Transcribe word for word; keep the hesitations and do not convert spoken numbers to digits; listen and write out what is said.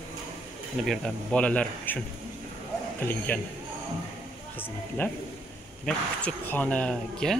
Mana bu yerda bolalar uchun qilingan xizmatlar. Demak, kutubxonaga.